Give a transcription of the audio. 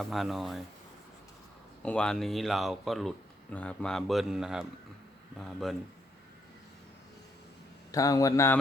ฮานอย เมื่อวานนี้เราก็หลุดนะครับ มาเบิ้ลนะครับ มาเบิ้ล ถ้างวดหน้า